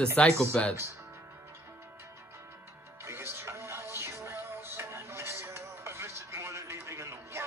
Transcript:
A psychopath. Because I'm not human, and I miss it. I miss it more than anything in the world.